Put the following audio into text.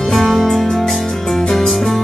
(no speech)